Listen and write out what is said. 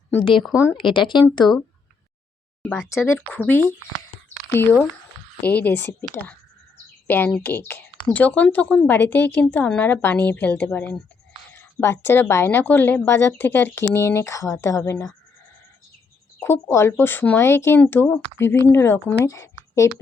দেখুন, এটা কিন্তু বাচ্চাদের খুবই প্রিয় এই রেসিপিটা, প্যানকেক। যখন তখন বাড়িতেই কিন্তু আপনারা বানিয়ে ফেলতে পারেন। বাচ্চারা বায়না করলে বাজার থেকে আর কিনে এনে খাওয়াতে হবে না। খুব অল্প সময়ে কিন্তু বিভিন্ন রকমের এই।